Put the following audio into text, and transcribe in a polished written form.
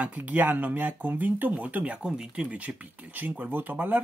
Anche Ghian non mi ha convinto molto, mi ha convinto invece Pickel. 5 il voto a Ballardini.